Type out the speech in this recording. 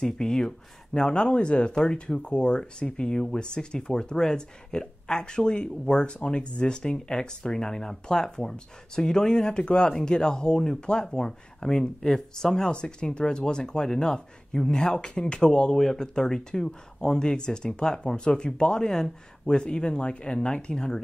CPU. Now, not only is it a 32-core CPU with 64 threads, it actually works on existing X399 platforms. So you don't even have to go out and get a whole new platform. I mean, if somehow 16 threads wasn't quite enough, you now can go all the way up to 32 on the existing platform. So if you bought in with even like a 1900